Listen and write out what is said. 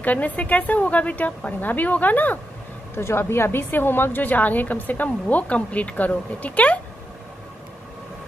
करने से कैसे होगा बेटा, पढ़ना भी होगा ना। तो जो अभी अभी से होमवर्क जो जा रहे हैं कम से कम वो कंप्लीट करोगे, ठीक है।